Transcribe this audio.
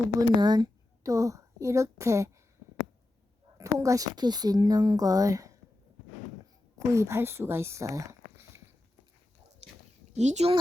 부분은 또 이렇게 통과시킬 수 있는 걸 구입할 수가 있어요. 이중.